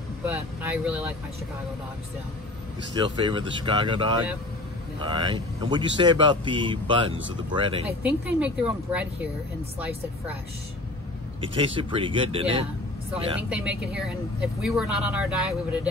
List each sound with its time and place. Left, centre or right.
0.2 s speech: centre
3.3 s speech: centre
8.0 s speech: centre
11.4 s speech: centre
13.5 s speech: centre